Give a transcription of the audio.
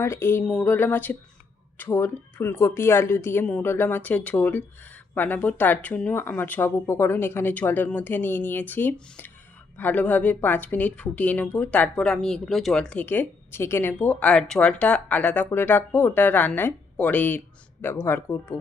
আর এই মৌরলা মাছের ঝোল, ফুলকপি আলু দিয়ে মৌরলা মাছের ঝোল বানাবো। তার জন্য আমার সব উপকরণ এখানে জলের মধ্যে নিয়ে নিয়েছি। ভালোভাবে 5 মিনিট ফুটিয়ে নেব। তারপর আমি এগুলো জল থেকে ছেঁকে নেব আর জলটা আলাদা করে রাখবো, ওটা রান্নায় পরে ব্যবহার করব।